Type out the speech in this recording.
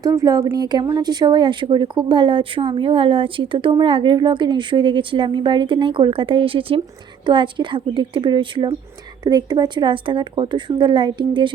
নতুন ভ্লগ নিয়ে। কেমন আছো সবাই? আশা করি খুব ভালো আছো, আমিও ভালো আছি। তো তোমরা আগের ভ্লগে নিশ্চয়ই দেখেছিলে আমি বাড়িতে নাই, কলকাতায় এসেছি। তো আজকে ঠাকুর দেখতে বেরোয়েছিলাম। তো দেখতে পাচ্ছ রাস্তাঘাট কত সুন্দর লাইটিং দিয়ে।